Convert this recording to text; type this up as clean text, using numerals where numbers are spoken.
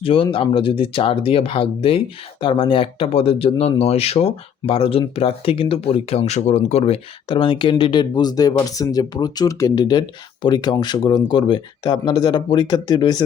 জন আমরা যদি 4 দিয়ে ভাগ দেই, তার মানে একটা পদের জন্য 912 জন প্রার্থী কিন্তু পরীক্ষায় অংশগ্রহণ করবে। তার মানে ক্যান্ডিডেট বুঝতেই পারছেন যে প্রচুর ক্যান্ডিডেট পরীক্ষা অংশগ্রহণ করবে। তাই আপনারা যারা পরীক্ষার্থী রয়েছে,